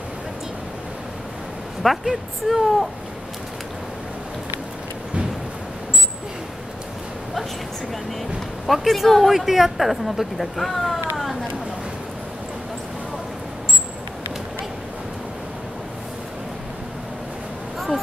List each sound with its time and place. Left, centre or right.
1.8 s speech: centre
8.6 s speech: centre
17.7 s a sound: centre